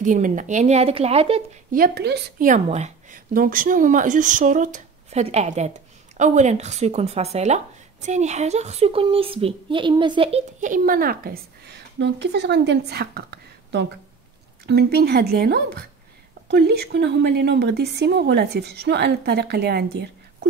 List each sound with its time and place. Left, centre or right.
0.0 s speech: right
1.7 s a woman's voice: right